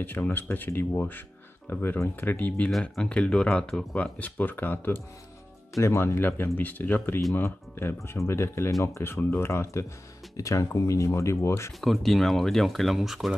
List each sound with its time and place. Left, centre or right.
0.0 s speech: left
2.8 s speech: left
5.8 s speech: left
7.3 s speech: left
10.3 s speech: left
11.8 s speech: centre